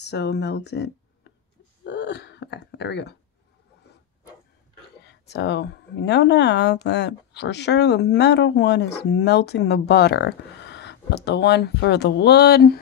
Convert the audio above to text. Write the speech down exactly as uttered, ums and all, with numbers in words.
So melted. Ugh. Okay, there we go. So we know now that for sure the metal one is melting the butter, but the one for the wood